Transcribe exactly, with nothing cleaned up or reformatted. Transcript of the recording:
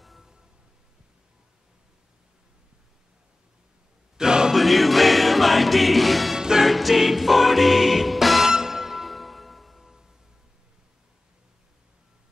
W M I D thirteen forty.